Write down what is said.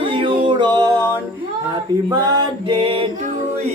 You Ron, happy birthday to.